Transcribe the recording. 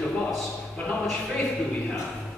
Of us, but how much faith do we have?